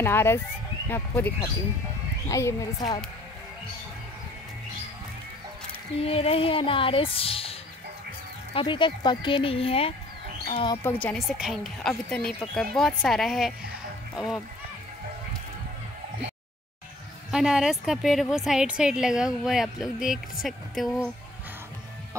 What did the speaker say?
अनारस मैं आपको दिखाती हूँ, आइए मेरे साथ। ये रहे अनारस, अभी तक पके नहीं है, पक जाने से खाएंगे, अभी तो नहीं पका, बहुत सारा है। अनारस का पेड़ वो साइड साइड लगा हुआ है, आप लोग देख सकते हो।